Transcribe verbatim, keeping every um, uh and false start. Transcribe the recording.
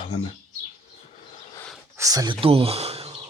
Солідолу.